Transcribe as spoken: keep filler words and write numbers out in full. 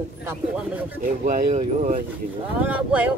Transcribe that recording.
Kapuan ba? Eh, buayo yo sino. Ah, buayo.